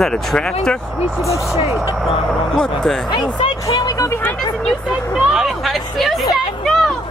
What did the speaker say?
That a tractor? We should go straight. What the hell? I said, can't we go behind us? And you said no. You said no.